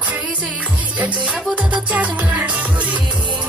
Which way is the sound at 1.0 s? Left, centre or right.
Centre.